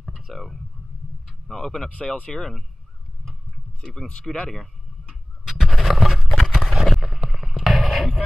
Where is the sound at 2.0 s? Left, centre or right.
Left.